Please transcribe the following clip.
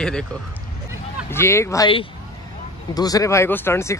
ये देखो, ये एक भाई दूसरे भाई को स्टंट सिखा।